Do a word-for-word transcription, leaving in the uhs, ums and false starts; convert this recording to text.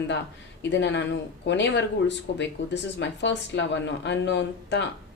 ಇದನ್ನು ನಾನು ಕೊನೆವರೆಗೂ ಉಳಿಸ್ಕೋಬೇಕು, this is my first love ಅನ್ನೋ ಅನ್ನೋಂಥ.